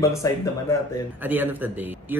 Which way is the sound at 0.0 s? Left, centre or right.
Centre.